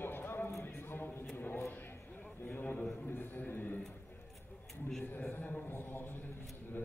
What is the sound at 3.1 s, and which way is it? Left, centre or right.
Speech, left.